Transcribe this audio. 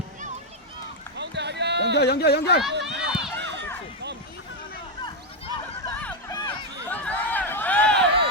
연결, 연결, 연결.